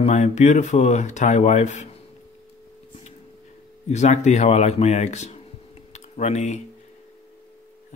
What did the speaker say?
My beautiful Thai wife. Exactly how I like my eggs. Runny.